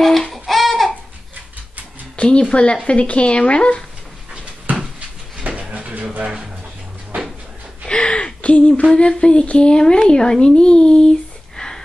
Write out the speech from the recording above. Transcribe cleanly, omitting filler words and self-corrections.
Can you pull up for the camera? I have to go back now. Can you pull up for the camera? You're on your knees.